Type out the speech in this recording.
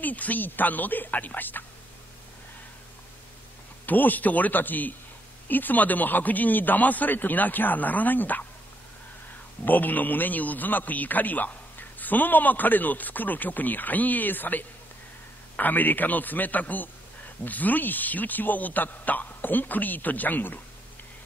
りついたのでありました。どうして俺たちいつまでも白人に騙されていなきゃならないんだ。ボブの胸に渦巻く怒りはそのまま彼の作る曲に反映され、アメリカの冷たくずるい仕打ちを歌ったコンクリートジャングル。